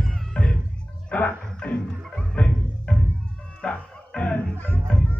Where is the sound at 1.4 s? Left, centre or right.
Centre.